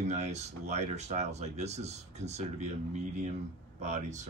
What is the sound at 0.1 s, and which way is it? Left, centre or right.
Speech, centre.